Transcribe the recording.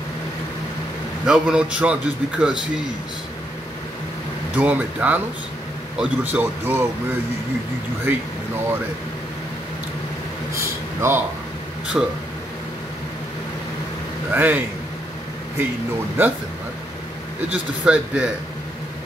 Loving on Trump just because he's doing McDonald's? Or you gonna say, oh, dog, man, you hating and all that. Nah. I ain't hating on nothing, man. It's just the fact that